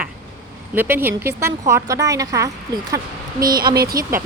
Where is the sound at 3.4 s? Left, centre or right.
Right.